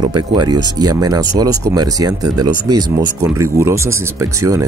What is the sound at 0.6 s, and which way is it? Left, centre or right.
Speech, centre.